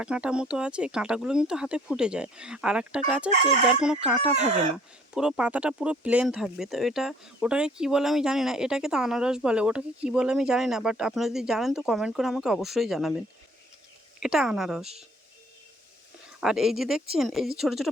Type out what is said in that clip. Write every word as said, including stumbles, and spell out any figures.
কাঁটা মতো আছে, এই কাঁটাগুলো কিন্তু হাতে ফুটে যায়। আর একটা গাছ আছে যার কোনো কাঁটা থাকে না, পুরো পাতাটা পুরো প্লেন থাকবে। তো এটা ওটাকে কি বলে আমি জানি না, এটাকে তো আনারস বলে, ওটাকে কি বলে আমি জানি না, বাট আপনারা যদি জানেন তো কমেন্ট করে আমাকে অবশ্যই জানাবেন। এটা আনারস। আর এই যে দেখছেন, এই যে ছোটো ছোটো।